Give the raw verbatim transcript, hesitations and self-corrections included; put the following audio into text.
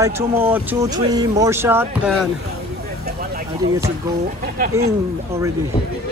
Two more, two, three more shot, then I think it's a go in already.